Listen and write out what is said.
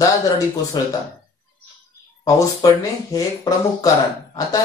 दरडी कोसळतात. पाऊस पडणे हे एक प्रमुख कारण. आता.